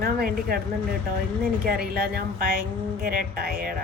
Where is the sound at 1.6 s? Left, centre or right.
Right.